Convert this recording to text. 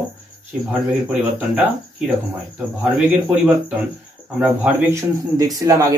সেই ভরবেগের পরিবর্তনটা কিরকম হয়। তো ভরবেগের পরিবর্তন আমরা ভরবেগ দেখছিলাম আগের।